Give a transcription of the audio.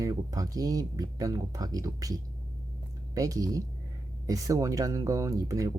1 곱하기 밑변 곱하기 높이 빼기 S1이라는 건 2분의 1.